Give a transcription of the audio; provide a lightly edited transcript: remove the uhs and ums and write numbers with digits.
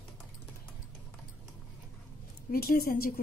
வீட்லேயே செஞ்சு.